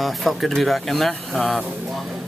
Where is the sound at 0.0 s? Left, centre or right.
Centre.